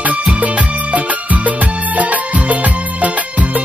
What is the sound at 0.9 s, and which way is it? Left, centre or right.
Music, right.